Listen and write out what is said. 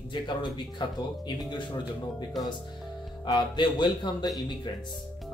যে কারণে বিখ্যাত ইমিগ্রেশনের জন্য, because they welcome the immigrants.